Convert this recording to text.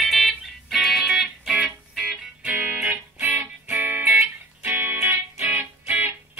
(no speech)